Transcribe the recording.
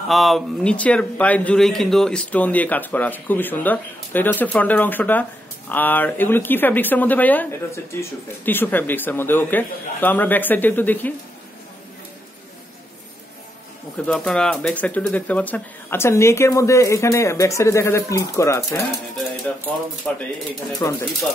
নিচের পায়ের জুড়েই কিন্তু স্টোন দিয়ে কাজ করা আছে, খুবই সুন্দর। তো এটা হচ্ছে ফ্রন্টের অংশটা। আর এগুলো কি ফ্যাব্রিক্স এর মধ্যে ভাইয়া? এটা হচ্ছে tissue fabrics. Tissue fabrics এর মধ্যে। ওকে, তো আমরা ব্যাক সাইডটা একটু দেখি। ওকে, তো আপনারা ব্যাক সাইডটা একটু দেখতে পাচ্ছেন। আচ্ছা, নেকের মধ্যে এখানে ব্যাক সাইডে দেখা যায় প্লিট করা আছে। হ্যাঁ, এটা ফ্রন্ট পার্টে এখানে ফ্রন্টে। জিপ।